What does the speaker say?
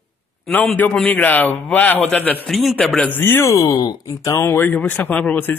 Não deu pra mim gravar a rodada 30 Brasil, então hoje eu vou estar falando pra vocês.